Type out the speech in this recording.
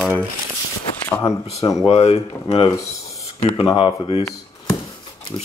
100% whey. I'm gonna have a scoop and a half of this.